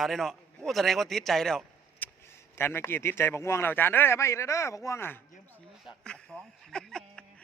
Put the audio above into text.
ได้เนาะโอ้แสดงว่าติดใจแล้ว อาจารย์เมื่อกี้ติดใจบักม่วงแล้วอาจารย์เอ้ยเอามาอีกแล้วเด้อบักม่วงอ่ะ ยืมสีสักสองสีแน่